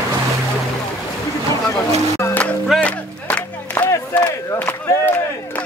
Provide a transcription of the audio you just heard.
Break! 10, 9.